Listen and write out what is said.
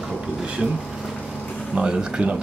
Position. Now I just clean up.